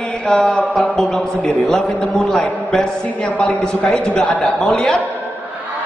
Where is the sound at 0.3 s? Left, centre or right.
Centre.